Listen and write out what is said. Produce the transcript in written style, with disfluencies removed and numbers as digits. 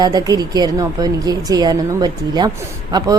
അതൊക്കെ ഇരിക്കുകയായിരുന്നു. അപ്പോൾ എനിക്ക് ചെയ്യാനൊന്നും പറ്റിയില്ല. അപ്പോൾ